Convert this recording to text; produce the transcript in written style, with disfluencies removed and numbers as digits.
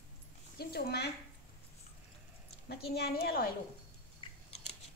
จิ้มจุ่มมา มากินยานี้อร่อยลูก